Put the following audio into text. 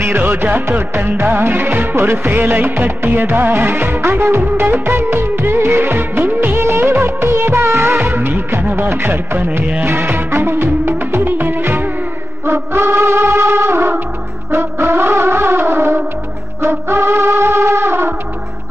ரோஜா தோட்டந்தான் ஒரு சேலை கட்டியதா? அட உங்கள் கண்ணின்று என் மேலே ஒட்டியதா? நீ கனவா கற்பனையா? அட இன்னும் தெரியலையா?